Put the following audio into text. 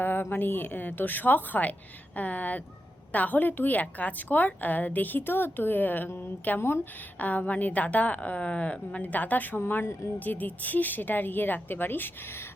মানে তোর শখ হয়, তাহলে তুই এক কাজ কর, দেখি তো তুই কেমন মানে দাদা সম্মান যে দিচ্ছিস সেটার ইয়ে রাখতে পারিস।